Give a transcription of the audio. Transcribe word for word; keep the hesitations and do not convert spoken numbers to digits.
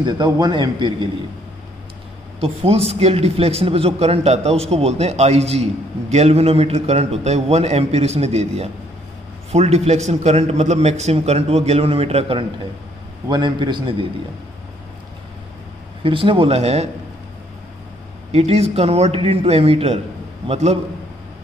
देता है one ampere के लिए। तो full scale deflection पे जो करंट आता है उसको बोलते हैं आई जी, गैल्वेनोमीटर करंट होता है। वन एम्पियर इसने दे दिया। Full deflection current मतलब मैक्सिमम करंट, वो गैल्वेनोमीटर करंट है, वन एम्पियर इसने दे दिया। फिर इसने बोला है it is converted into ammeter, मतलब।